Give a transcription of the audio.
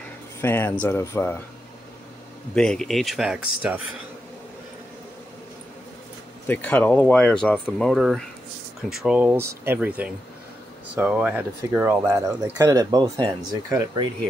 Fans out of big HVAC stuff. They cut all the wires off the motor, controls, everything. So I had to figure all that out. They cut it at both ends. They cut it right here.